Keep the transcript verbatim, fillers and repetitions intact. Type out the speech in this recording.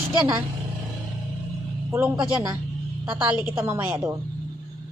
Diyan ha. Kulong ka dyan ha. Tatali kita mamaya doon.